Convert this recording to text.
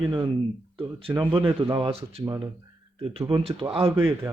여기는 또 지난번에도 나왔었지만은 두 번째 또 악어에 대한.